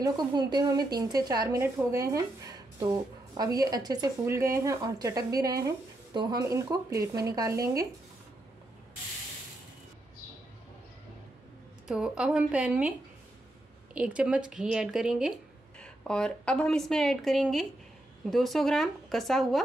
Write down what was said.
तिलों को भूनते हुए हमें 3 से 4 मिनट हो गए हैं। तो अब ये अच्छे से फूल गए हैं और चटक भी रहे हैं। तो हम इनको प्लेट में निकाल लेंगे। तो अब हम पैन में 1 चम्मच घी ऐड करेंगे और अब हम इसमें ऐड करेंगे 200 ग्राम कसा हुआ।